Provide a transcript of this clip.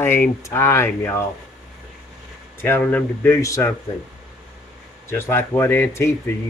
Same time, y'all. Telling them to do something. Just like what Antifa